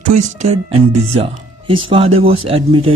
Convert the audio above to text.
twisted and bizarre. His father was admitted